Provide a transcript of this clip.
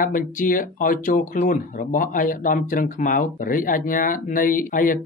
បញ្ជាឲ្យចូលខ្លួនរបស់ឯកឧត្តម ជ្រឹង ខ្មៅ ព្រះរាជអាជ្ញានៃអយ្យ